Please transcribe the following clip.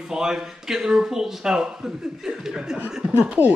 5. Get the reports out. Report.